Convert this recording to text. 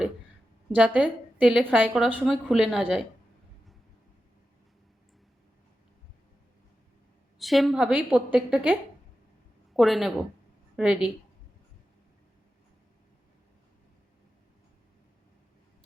যাতে তেলে ফ্রাই করার সময় খুলে না যায়। সেমভাবেই প্রত্যেকটাকে করে নেব। রেডি।